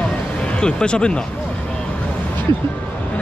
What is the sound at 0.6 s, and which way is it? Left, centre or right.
Speech, centre.